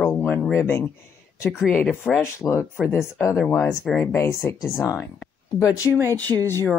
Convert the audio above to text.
One ribbing to create a fresh look for this otherwise very basic design. But you may choose your